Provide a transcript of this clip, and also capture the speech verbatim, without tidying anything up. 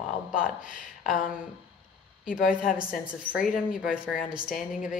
While, but um, you both have a sense of freedom. You're both very understanding of